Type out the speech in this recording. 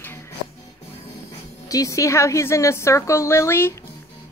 Do you see how he's in a circle, Lily?